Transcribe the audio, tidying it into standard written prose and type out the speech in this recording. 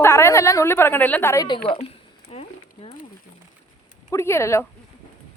തറയെന്നെല്ലാം നുള്ളി പറക്കണ്ട, എല്ലാം തറയിട്ടേക്കുവാ. കുടിക്കുകയല്ലോ.